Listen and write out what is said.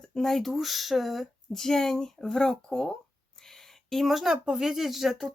Najdłuższy dzień w roku i można powiedzieć, że